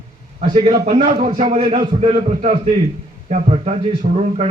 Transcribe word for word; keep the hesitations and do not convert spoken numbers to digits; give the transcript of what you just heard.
असे गेल्या पन्नास वर्षामध्ये न सुटलेले प्रश्न असतील, त्या प्रश्नाची सोडवणूक करण्यात.